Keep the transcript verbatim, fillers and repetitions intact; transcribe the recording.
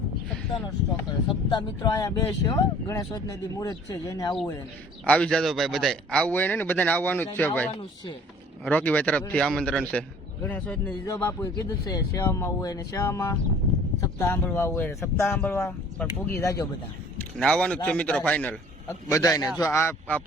સપ્તાહનો stock કરે. સપ્તાહ મિત્રો અહીંયા બે છે હો. ગણેશ ચોથને દી મુહૂર્ત છે, જેને આવવું હોય એને. આવી જાજો ભાઈ, બધાય આવવું હોય ને બધાને આવવાનું જ છે ભાઈ. આવવાનું જ છે. રોકીભાઈ તરફથી આમંત્રણ છે. ગણેશ ચોથને દી જો બાપુએ કીધું છે, સેવામાં આવવું હોય એને સેવામાં, સપ્તાહ સાંભળવા આવવું હોય એને સપ્તાહ સાંભળવા, પણ પૂગી જાજો બધા. ને આવવાનું જ છે મિત્રો ફાઇનલ બધાયને. જો આ આ.